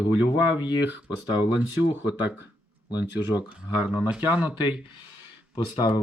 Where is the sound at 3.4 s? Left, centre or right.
Right.